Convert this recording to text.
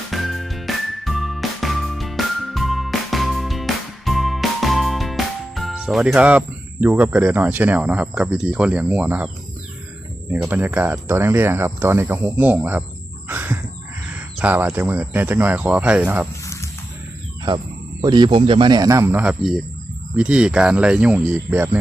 สวัสดีครับ อยู่กับกระเดือหน่อย Channel นะครับ กับวิธีคนเลี้ยงงัวนะครับ นี่ก็บรรยากาศตอนแลงๆ ครับ ตอนนี้ก็ 6 โมงแล้วครับ ภาพอาจจะมืดแหน่จักหน่อยขออภัยนะครับ ครับ พอดีผมจะมาแนะนำนะครับ อีกวิธีการไล่ยุงอีกแบบหนึ่ง